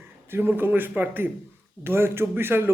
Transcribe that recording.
তৃণমূল কংগ্রেস প্রার্থী 2024 সালে।